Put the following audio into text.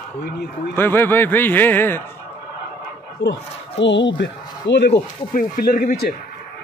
कोई नहीं, कोई भाई भाई भाई भाई है। ओ देखो वो पिलर के पीछे।